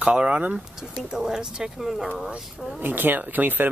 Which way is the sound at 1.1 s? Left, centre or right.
Centre.